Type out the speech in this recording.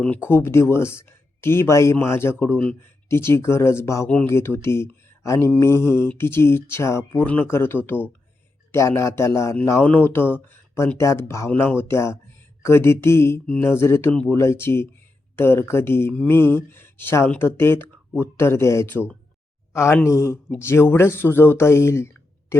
खूप दिवस ती बाई माझ्याकडून तिची गरज भागवून घेत होती आणि मीही तिची इच्छा पूर्ण करत होतो. त्या नात्याला नाव नव्हतं, पण त्यात भावना होत्या. कधी ती नजरेतून बोलायची, तर कधी मी शांततेत उत्तर द्यायचो. आणि जेवढं सुचवता येईल.